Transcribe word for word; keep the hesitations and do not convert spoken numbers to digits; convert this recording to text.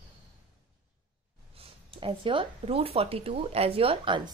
As your root forty-two as your answer.